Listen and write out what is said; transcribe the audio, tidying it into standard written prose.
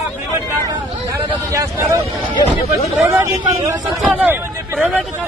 Private దారాదత్తం చేస్తున్నారు. ప్రైవేటీకరణ నశించాలి. ప్రైవేటీకరణ.